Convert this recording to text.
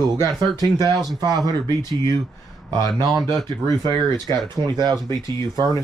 We got a 13,500 BTU non-ducted roof air. It's got a 20,000 BTU furnace.